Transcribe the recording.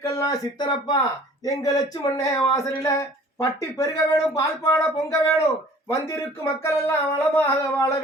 சித்தனப்பா எங்க லட்சுமண்ணே வாசலில பட்டி பெருக வேணும், பால்பான பொங்க வேணும், வந்திருக்கும் மக்கள் எல்லாம் வளமாக வாழ.